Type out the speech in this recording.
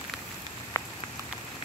(no speech)